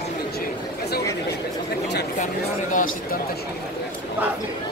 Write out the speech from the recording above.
Leggero. Un cannone da 75.